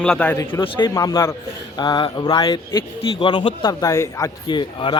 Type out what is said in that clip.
মামলা দায়ের হয়েছিল, সেই মামলার রায়ের একটি গণহত্যার দায়ে আজকে।